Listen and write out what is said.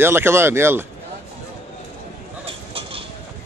يلا كمان يلا.